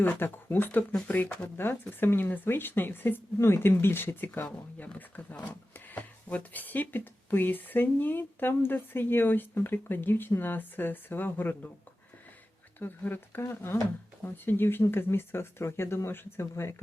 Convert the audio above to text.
Так хусток, наприклад. Да? Це все мені незвично і все, ну і тим більше цікаво, я би сказала. От всі підписані, там, де це є, ось, наприклад, дівчина з села Городок. Хто з Городка? А, ось дівчинка з міста Острог. Я думаю, що це була якась.